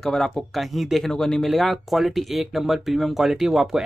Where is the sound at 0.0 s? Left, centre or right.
Centre.